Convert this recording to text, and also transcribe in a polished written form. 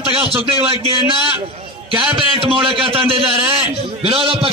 ಸುಗ್ರೀವಾಜ್ಞೆಯನ್ನ cabinet ಮೂಲಕ ತಂದಿದ್ದಾರೆ. ವಿರೋಧ ಪಕ್ಷ.